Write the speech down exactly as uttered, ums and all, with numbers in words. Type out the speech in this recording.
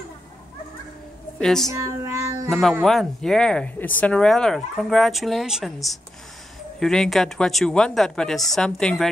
It's Cinderella. Number one. Yeah, it's Cinderella. Congratulations. You didn't get what you wanted, but it's something very.